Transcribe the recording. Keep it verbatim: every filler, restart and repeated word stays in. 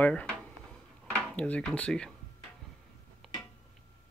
Wire, as you can see.